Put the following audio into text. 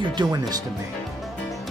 You're doing this to me.